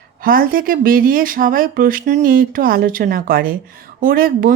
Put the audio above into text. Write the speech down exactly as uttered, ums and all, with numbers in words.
হল থেকে বেরিয়ে সবাই প্রশ্ন নিয়ে একটু আলোচনা করে। ওর এক।